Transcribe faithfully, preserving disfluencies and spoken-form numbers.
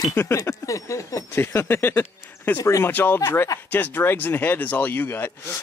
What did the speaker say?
It's pretty much all dre just dregs and head is all you got.